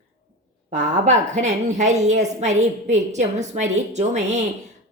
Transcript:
പാപഘ്നൻ ഹരിയെ സ്മരിപ്പിച്ചും സ്മരിച്ചുമേ.